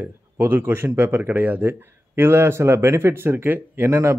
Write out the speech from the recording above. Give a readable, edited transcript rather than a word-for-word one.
பொது question paper கிடையாது. இதில் சில பெனிஃபிட்ஸ் இருக்குது. என்னென்ன?